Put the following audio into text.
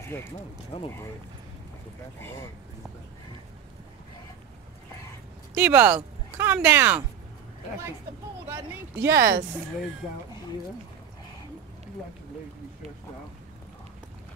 Yeah, it's not a tunnel, but it's a backyard. Debo, calm down. He likes the pool, doesn't he? Yes. His legs out, yeah. He likes his legs to be stretched out.